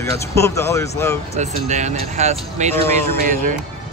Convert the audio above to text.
We got $12 left. Listen, Dan, it has major, major, major.